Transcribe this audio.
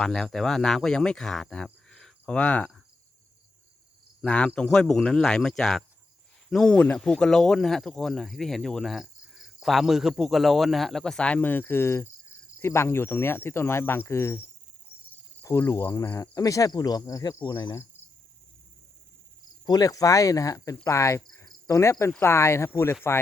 วันแล้ว แต่ว่าน้ำก็ยังไม่ขาดนะครับ เพราะว่า น้ำตรงห้วยบุ่งนั้นไหลมาจาก นู่นนะภูกระโลนนะฮะทุกคนนะที่เห็นอยู่นะฮะ ขวามือคือภูกระโลนนะฮะแล้วก็ซ้ายมือคือ ที่บังอยู่ตรงเนี้ย ที่ต้นไม้บังคือ ภูหลวงนะฮะเอ้ยไม่ใช่ภูหลวงเรียกภูอะไรนะ ภูเหล็กไฟนะฮะเป็นปลาย ตรงเนี้ยเป็นปลายนะฮะภูเหล็กไฟ